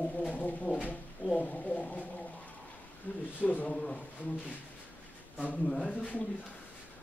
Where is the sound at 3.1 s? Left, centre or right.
Left.